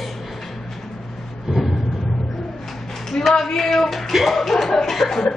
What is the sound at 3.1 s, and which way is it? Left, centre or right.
A man's voice, centre.